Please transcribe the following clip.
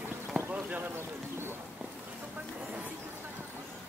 On va vers la navette, tout droit.